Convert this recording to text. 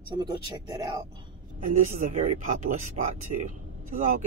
So I'm gonna go check that out. And this is a very popular spot too. This is all good.